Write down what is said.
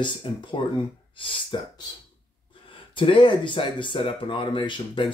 Important steps. Today I decided to set up an automation bench.